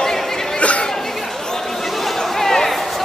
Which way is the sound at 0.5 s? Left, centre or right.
Left.